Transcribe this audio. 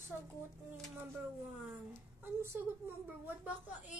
Sagot ni number 1. Anong sagot number 1? Baka A.